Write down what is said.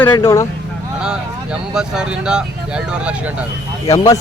Rate ಅಣ್ಣ? ಅಣ್ಣ, 80,000ದಿಂದ 2.5 ಲಕ್ಷ ಗಂಟ ಆಗುತ್ತೆ. 80.